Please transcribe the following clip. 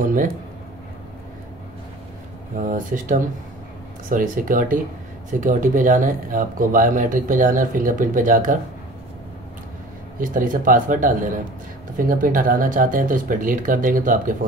में सिक्योरिटी पे जाना है आपको, बायोमेट्रिक पे जाना है, फिंगरप्रिंट पे जाकर इस तरीके से पासवर्ड डाल देना है। तो फिंगरप्रिंट हटाना चाहते हैं तो इस पर डिलीट कर देंगे तो आपके फ़ोन।